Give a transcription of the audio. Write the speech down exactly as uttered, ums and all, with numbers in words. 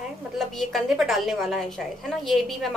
मतलब ये कंधे पर डालने वाला है शायद, है ना। ये भी मैं।